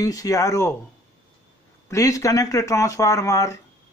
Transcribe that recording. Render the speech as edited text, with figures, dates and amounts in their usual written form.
CRO. Please connect a transformer.